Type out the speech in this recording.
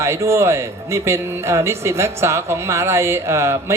ด้วย นี่เป็นนิสิตนักศึกษาของมหาลัยไม่